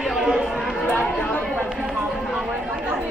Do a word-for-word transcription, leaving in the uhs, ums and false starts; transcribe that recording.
Back down the Princeton Common hallway.